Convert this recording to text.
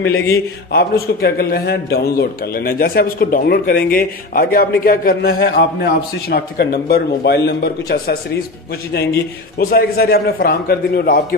मिलेगी, आपने उसको क्या कर लेना है, डाउनलोड कर लेना है। जैसे आप उसको डाउनलोड करेंगे, आगे आपने क्या करना है, आपने आपसे शनाख्ती का number, mobile number, कुछ एसेसरीज पूछी जाएंगी, वो सारी की सारी आपने फराहम कर देनी और आपकी।